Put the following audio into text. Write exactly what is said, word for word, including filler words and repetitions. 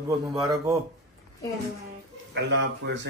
बहुत मुबारक हो, अल्लाह आपको ऐसे।